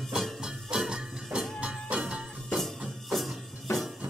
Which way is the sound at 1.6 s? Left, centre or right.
Right.